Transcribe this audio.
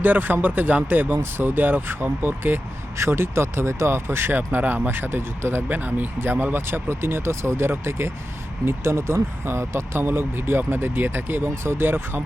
Saudi আরব সম্পর্কে জানতে এবং সৌদি আরব সম্পর্কে সঠিক তথ্য পেতে অবশ্যই আপনারা আমার সাথে যুক্ত থাকবেন। আমি জামাল বাদশা প্রতিনিয়ত সৌদি আরব থেকে নিত্য নতুন তথ্যমূলক ভিডিও আপনাদের দিয়ে থাকি এবং সৌদি আরব।